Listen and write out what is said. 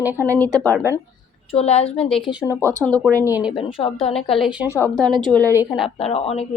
এখানে নিতে পারবেন। চলে আসবেন, দেখে শুনে পছন্দ করে নিয়ে নেবেন। সব ধরনের কালেকশন, সব ধরনের জুয়েলারি এখানে আপনারা অনেক।